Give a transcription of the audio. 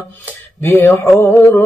بحرمة.